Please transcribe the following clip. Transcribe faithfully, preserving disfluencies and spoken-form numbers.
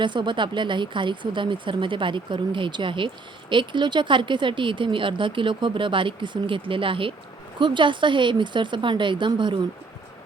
सोबत आपल्याला ही खारीकसुद्धा मिक्सरमध्ये बारीक करून घ्यायची आहे. एक किलोच्या खारकेसाठी इथे मी अर्धा किलो खोबरं बारीक किसून घेतलेलं आहे. खूप जास्त हे मिक्सरचं भांडं एकदम भरून.